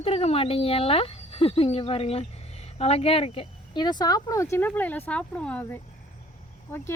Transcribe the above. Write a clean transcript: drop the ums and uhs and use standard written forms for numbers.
பார்த்துருக்க மாட்டீங்கல்ல? இங்கே பாருங்களேன், அழகாக இருக்குது. இதை சாப்பிடுவோம், சின்ன பிள்ளையில சாப்பிடுவோம் அது. ஓகே.